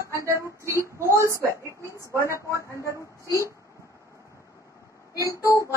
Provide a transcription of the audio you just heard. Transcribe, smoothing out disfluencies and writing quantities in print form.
Under root 3 whole square. It means 1 upon under root 3 into